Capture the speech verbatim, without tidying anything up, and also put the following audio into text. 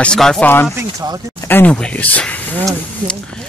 My scarf on. Anyways.